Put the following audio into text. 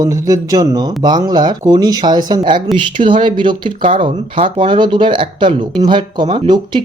বন্ধুদের জন্য বাংলার কোনি সাজেশন। এক বিষ্ণুধরের বিরক্তির কারণ হাত 15 দূরের একটা লোক, ইনভার্ট কমা, লোকটি।